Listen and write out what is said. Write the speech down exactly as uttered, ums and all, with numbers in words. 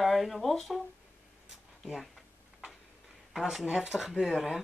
Daar in een rolstoel? Ja. Dat was een heftig gebeuren, hè?